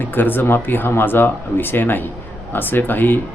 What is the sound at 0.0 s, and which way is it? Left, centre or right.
Speech, left.